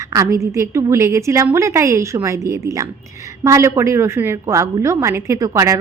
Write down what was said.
আমি দিতে একটু ভুলে গেছিলাম বলে তাই এই সময় দিয়ে দিলাম। ভালো করে রসুনের কোয়াগুলো মানে থেতো করা।